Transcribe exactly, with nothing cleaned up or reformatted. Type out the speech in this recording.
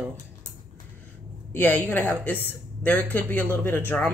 Yeah, you're gonna have, it's, there could be a little bit of drama.